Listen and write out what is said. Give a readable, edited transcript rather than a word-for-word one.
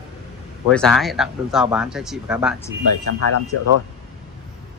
Với giá hiện đang được giao bán cho anh chị và các bạn chỉ 725 triệu thôi.